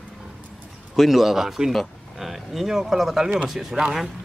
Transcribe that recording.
Ko induak ko? Ah, ko induak. Ah, inyo kalau batalua masuak surang kan.